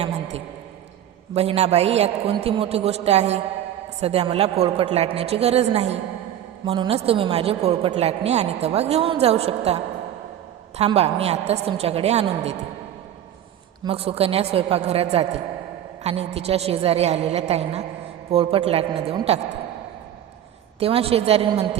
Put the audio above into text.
म्हणते, बहिणाबाई, यात कोणती मोठी गोष्ट आहे? सध्या मला पोळपट लाटण्याची गरज नाही, म्हणूनच तुम्ही माझे पोळपट लाटणे आणि तवा घेऊन जाऊ शकता. थांबा, मी आत्ताच तुमच्याकडे आणून देते. मग सुकन्या स्वयंपाकघरात जाते आणि तिच्या शेजारी आलेल्या ताईंना पोळपट लाटणं देऊन टाकते. तेव्हा शेजारीण म्हणते.